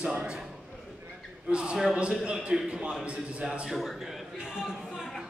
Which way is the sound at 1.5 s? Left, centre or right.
Centre.